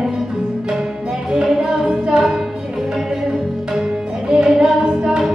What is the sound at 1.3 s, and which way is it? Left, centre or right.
Music, centre.